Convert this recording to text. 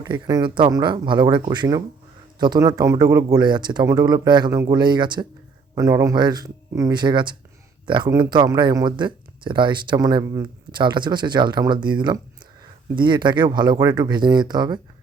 এখানে কিন্তু আমরা ভালো করে কষিয়ে নেব যত না টমেটোগুলো গলে যাচ্ছে। টমেটোগুলো প্রায় একদম গলেই গেছে, মানে নরম হয়ে মিশে গেছে। তো এখন কিন্তু আমরা এর মধ্যে যে রাইসটা মানে চালটা ছিল সেই চালটা আমরা দিয়ে দিলাম। দিয়ে এটাকেও ভালো করে একটু ভেজে নিতে হবে।